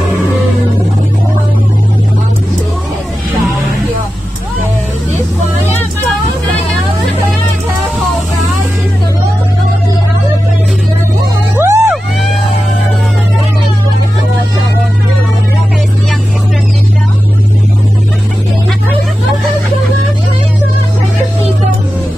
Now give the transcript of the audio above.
Take a shower here. This one is called the elephant. Careful, guys, it's the most dirty elephant here.